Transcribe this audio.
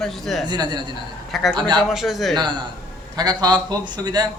এসেছে? জি না, জি না, জি না, জি না। থাকার কোনো সমস্যা হয়েছে? না, না, না, থাকা খাওয়া খুব সুবিধা।